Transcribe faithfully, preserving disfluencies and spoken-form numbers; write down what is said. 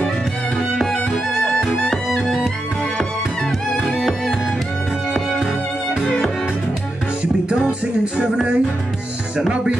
She'd be dancing in seven eights, and I'd be